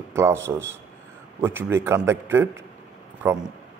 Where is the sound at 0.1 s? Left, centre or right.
Centre.